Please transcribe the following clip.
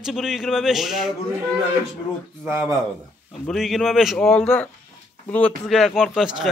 125. Bo'ylari 125, 130 hamma. 125 oldi, 130 ga yaqin orqasi chiqadi.